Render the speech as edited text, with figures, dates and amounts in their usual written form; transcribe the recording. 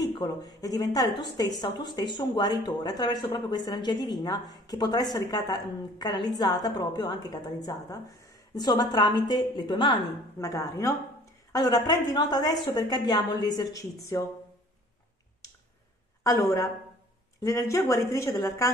Piccolo e diventare tu stessa o tu stesso un guaritore attraverso proprio questa energia divina che potrà essere canalizzata proprio, anche catalizzata, insomma tramite le tue mani magari, no? Allora prendi nota adesso perché abbiamo l'esercizio. Allora, l'energia guaritrice dell'Arcangelo